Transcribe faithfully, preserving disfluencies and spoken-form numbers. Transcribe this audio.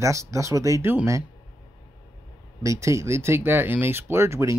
That's that's what they do, man. They take they take that and they splurge with it.